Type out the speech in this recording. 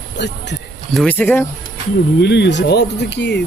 ডুবেছে কে? ডুবে গেছে। ও তুই কি?